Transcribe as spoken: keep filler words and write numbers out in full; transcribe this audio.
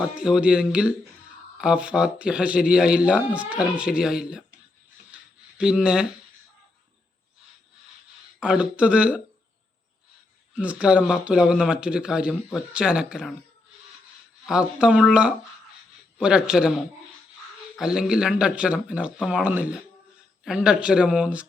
ഫാത്തിഹ ഓതിയെങ്കിൽ ആ ഫാത്തിഹ ശരിയായില്ല, നിസ്കാരം ശരിയായില്ല. പിന്നെ അടുത്തത് നിസ്കാരം ബാത്തുലാകുന്ന മറ്റൊരു കാര്യം ഒച്ച അനക്കലാണ്. അർത്ഥമുള്ള ഒരക്ഷരമോ അല്ലെങ്കിൽ രണ്ടക്ഷരം, അതിനർത്ഥമാണെന്നില്ല, രണ്ടക്ഷരമോ.